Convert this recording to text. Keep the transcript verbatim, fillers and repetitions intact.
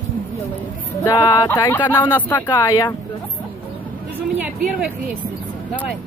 Да, Танька, она у нас такая. Ты же у меня первая крестница. Давай.